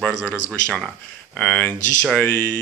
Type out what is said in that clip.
Bardzo rozgłośniona. Dzisiaj